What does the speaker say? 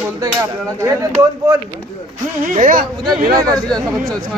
बोलतोय काय आपल्याला? दोन बोल. उद्या मी नाही येणार तुझ्यासोबत, चल.